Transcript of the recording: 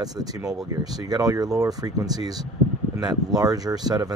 That's the T-Mobile gear. So you get all your lower frequencies in that larger set of